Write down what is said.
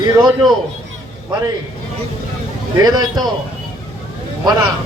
ఈరోజు మరి ఏదైతే మన